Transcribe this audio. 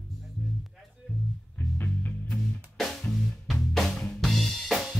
That's it. That's it.